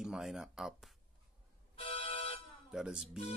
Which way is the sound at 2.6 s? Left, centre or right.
Centre.